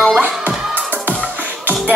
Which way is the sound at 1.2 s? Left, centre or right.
Right.